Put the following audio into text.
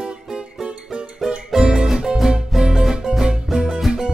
(no speech)